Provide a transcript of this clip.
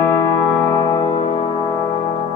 (no speech)